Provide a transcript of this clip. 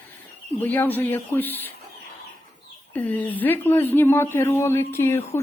Бо я вже якось звикла знімати ролики.